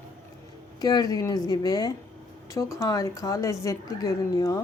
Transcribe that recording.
Gördüğünüz gibi çok harika, lezzetli görünüyor.